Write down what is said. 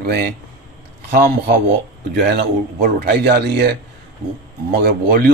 में खामखा वो जो है ना ऊपर उठाई जा रही है, मगर वॉल्यूम।